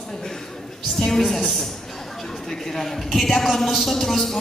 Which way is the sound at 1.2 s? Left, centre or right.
Centre.